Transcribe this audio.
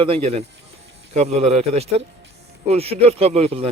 Gelen kablolar arkadaşlar. Şu dört kabloyu kullanacağız.